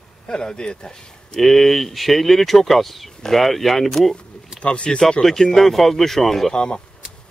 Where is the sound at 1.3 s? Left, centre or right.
Centre.